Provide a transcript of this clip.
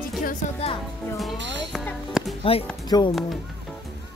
競争だ。よーい。はい、今日も。